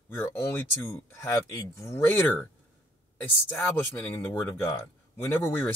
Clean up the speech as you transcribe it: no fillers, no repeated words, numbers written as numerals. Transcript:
We are only to have a greater establishment in the Word of God. Whenever we